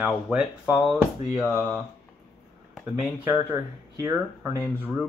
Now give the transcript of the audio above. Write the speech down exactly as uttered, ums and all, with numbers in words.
Now, Wet follows the uh, the main character here. Her name's Ruby.